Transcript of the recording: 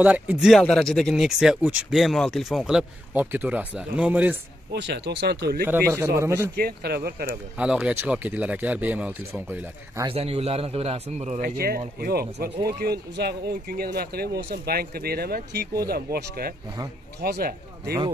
Ular ideal darajadagi Nexia 3, bemalol telefon qilib olib ketaverasizlar. Nomeringiz? O'sha 94lik 41 41 562 41 41. Aloqaga chiqib olib ketinglar akalar, bemalol telefon qo'yinglar. Ajdani yo'llarini qilib berasizmi biror oyga mol qo'yib? Yo'q, bir 10 kun, uzog'i 10 kunga nima qilib bo'lsam bank qilib beraman. Tikodan boshqa toza. Daewoo.